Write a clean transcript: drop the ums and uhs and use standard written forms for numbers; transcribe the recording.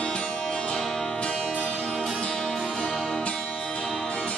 (no speech)